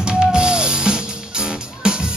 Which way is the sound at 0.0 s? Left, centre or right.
Right.